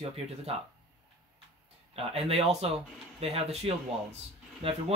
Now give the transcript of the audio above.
You up here to the top. And they have the shield walls. Now, if you're